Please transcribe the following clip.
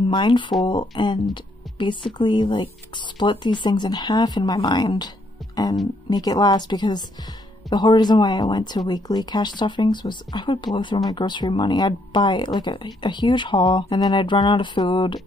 Mindful and basically like split these things in half in my mind and make it last, because the whole reason why I went to weekly cash stuffings was I would blow through my grocery money. I'd buy like a huge haul and then I'd run out of food.